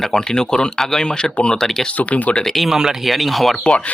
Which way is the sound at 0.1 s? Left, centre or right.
Centre.